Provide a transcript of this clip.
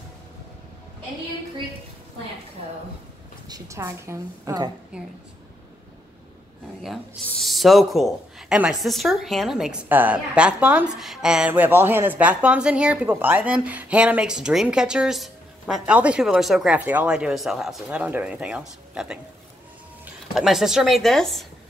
Indian Creek Plant Co. Should tag him. Okay. Oh, here it is. There we go. So cool. And my sister, Hannah, makes bath bombs. And we have all Hannah's bath bombs in here. People buy them. Hannah makes dream catchers. All these people are so crafty. All I do is sell houses. I don't do anything else. Nothing. Like my sister made this.